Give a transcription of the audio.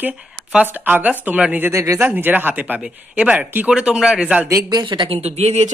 1 August তোমরা নিজেদের result নিজেরা হাতে পাবে। এবার কি করে তোমরা রেজাল্ট দেখবে সেটা কিন্তু দিয়ে দিয়েছে।